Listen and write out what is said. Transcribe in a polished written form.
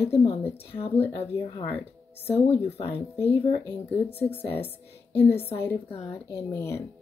Write them on the tablet of your heart. So will you find favor and good success in the sight of God and man.